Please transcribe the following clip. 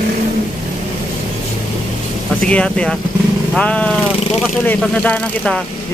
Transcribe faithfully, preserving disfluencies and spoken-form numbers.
Ah, sige ate ah. Ah, bukas uli pag nadaanan kita.